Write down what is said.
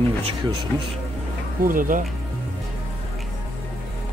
Çıkıyorsunuz. Burada da.